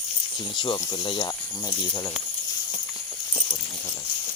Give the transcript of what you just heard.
ทิ้งช่วงเป็นระยะไม่ดีเท่าไหร่ ฝนไม่เท่าไหร่